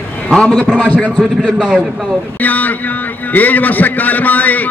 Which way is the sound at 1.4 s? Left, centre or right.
Centre.